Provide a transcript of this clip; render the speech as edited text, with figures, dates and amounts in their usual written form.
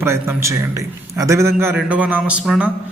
ప్రయత్నం చేయండి. అదేవిధంగా రెండవ నామస్మరణ.